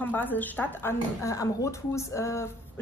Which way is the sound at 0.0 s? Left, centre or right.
Centre.